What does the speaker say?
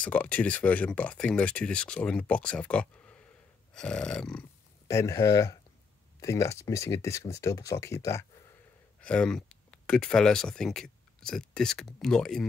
So I've got a 2-disc version, but I think those 2 discs are in the box I've got. Ben-Hur, I think that's missing a disc in the steelbook, so I'll keep that. Goodfellas, I think it's a disc not in